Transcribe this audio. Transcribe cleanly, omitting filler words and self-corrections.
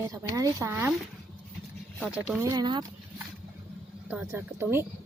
ต่อไปหน้าที่3ต่อจากตรงนี้เลยนะครับ ต่อจากตรงนี้